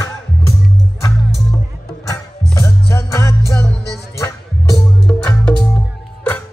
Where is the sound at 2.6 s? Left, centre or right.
Centre.